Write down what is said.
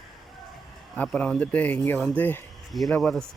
அப்புறம் வந்துட்டு இங்கே வந்து இளவரச.